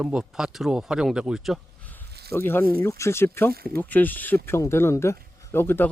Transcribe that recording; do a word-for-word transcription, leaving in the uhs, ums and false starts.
전부 밭으로 활용되고 있죠. 여기 한 육십, 칠십 평? 육십, 칠십 평 되는데 여기다가.